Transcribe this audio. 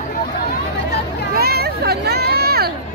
Sana.